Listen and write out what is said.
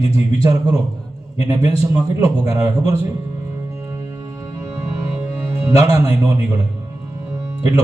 દીધી. વિચાર કરો, એને પેન્શનમાં કેટલો પગાર આવે ખબર છે? દાડાના નો નીકળે એટલો.